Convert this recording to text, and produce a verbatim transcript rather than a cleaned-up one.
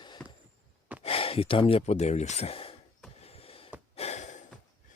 І там я подивлюся.